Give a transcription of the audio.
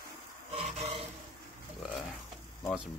There. Nice and